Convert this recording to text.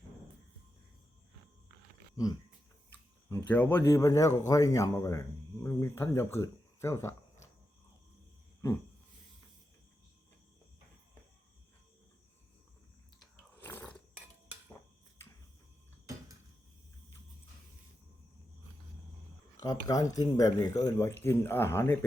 แจ่วบ่ดีปานใดก็ค่อยยำเอาก็ได้ มันมีธัญพืชแซวซะ ครับ การกินแบบนี้ก็เอิ้นว่ากินอาหารให้เป็น